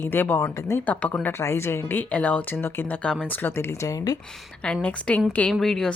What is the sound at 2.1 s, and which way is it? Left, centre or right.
Speech, left.